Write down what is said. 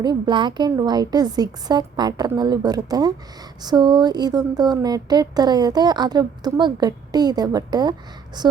Black and white zigzag ಪ್ಯಾಟರ್ನಲ್ಲಿ ಬರುತ್ತೆ. So ಇದೊಂದು netted ಥರ ಇರುತ್ತೆ, ಆದರೆ ತುಂಬ ಗಟ್ಟಿ ಇದೆ ಬಟ್. ಸೊ.